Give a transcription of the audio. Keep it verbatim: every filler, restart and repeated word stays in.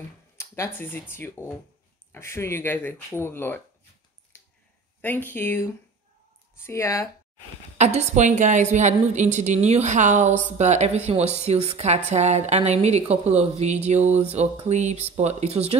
That is it, you all. I've shown you guys a whole lot. Thank you. See ya. At this point, guys, we had moved into the new house, but everything was still scattered, and I made a couple of videos or clips, but it was just